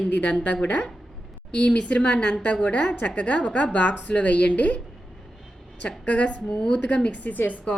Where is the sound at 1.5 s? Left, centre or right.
Left.